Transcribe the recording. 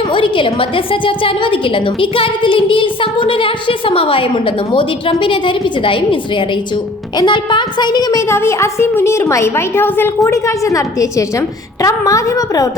ഒരിക്കലും മധ്യസ്ഥ ചർച്ച അനുവദിക്കില്ലെന്നും ഇക്കാര്യത്തിൽ ഇന്ത്യയിൽ സമ്പൂർണ്ണ രാഷ്ട്രീയ സമവായമുണ്ടെന്നും മോദി ട്രംപിനെ ധരിപ്പിച്ചതായും മിശ്രി അറിയിച്ചു. എന്നാൽ പാക് സൈനിക മേധാവി അസീം മുനീറുമായി വൈറ്റ് ഹൌസിൽ കൂടിക്കാഴ്ച നടത്തിയ ശേഷം ട്രംപ് മാധ്യമപ്രവർത്തകരോട്